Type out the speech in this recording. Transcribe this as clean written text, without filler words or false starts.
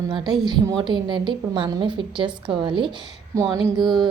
అనమాట. ఈ రిమోట్ ఏంటంటే ఇప్పుడు మనమే ఫిట్ చేసుకోవాలి. మార్నింగ్.